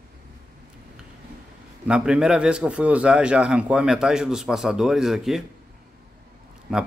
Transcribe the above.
Na primeira vez que eu fui usar, já arrancou a metade dos passadores aqui. Na